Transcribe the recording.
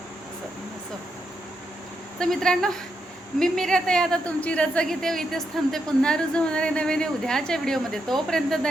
असं असं. तर मित्रांनो, मी मीराताई आता तुमची रजा घेते, इथेच थांबते. पुन्हा रुजू होणार आहे नवीन उद्याच्या व्हिडिओमध्ये. तोपर्यंत.